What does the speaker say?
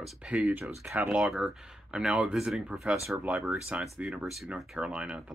I was a page, I was a cataloger. I'm now a visiting professor of library science at the University of North Carolina at the